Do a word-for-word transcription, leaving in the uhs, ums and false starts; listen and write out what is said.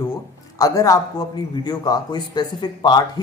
अगर आपको अपनी वीडियो का कोई स्पेसिफिक पार्ट ही।